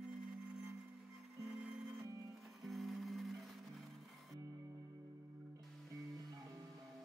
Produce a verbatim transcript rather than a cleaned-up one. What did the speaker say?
(no speech)